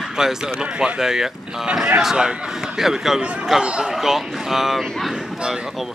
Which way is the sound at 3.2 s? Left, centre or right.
Right.